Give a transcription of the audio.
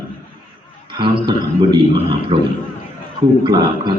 ท้าวสหัมบดีมหาพรหม ผู้กล่าวคา